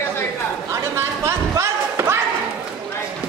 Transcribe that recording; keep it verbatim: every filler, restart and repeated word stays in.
Harder, man. Punch, punch, punch.